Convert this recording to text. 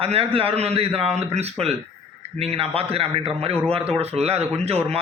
அந்த நேரத்தில் அருண் வந்து இதை நான் வந்து பிரின்சிபல், நீங்கள் நான் பார்த்துக்கிறேன் அப்படின்ற மாதிரி ஒரு வாரத்தை கூட சொல்லல. அது கொஞ்சம் ஒரு